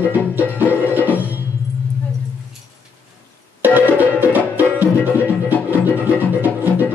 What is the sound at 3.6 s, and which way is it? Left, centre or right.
Music, right.